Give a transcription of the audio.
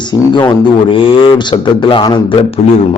சிங்கம் வந்து ஒரே சத்தத்தில் ஆனந்தத்தில் பிளிருமா.